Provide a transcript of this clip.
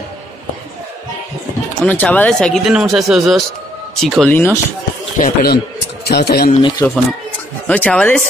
Bueno, chavales, aquí tenemos a estos dos chicolinos. Espera, perdón, estaba sacando el micrófono. Bueno, chavales.